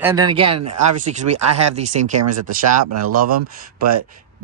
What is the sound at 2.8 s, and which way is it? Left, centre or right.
Speech, right.